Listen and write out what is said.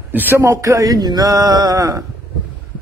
Nsɛm a ɔka yɛ nyinaa.